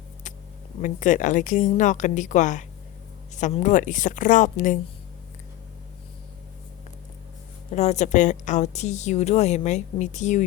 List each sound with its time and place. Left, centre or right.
0.8 s a woman's voice: left
7.7 s a woman's voice: left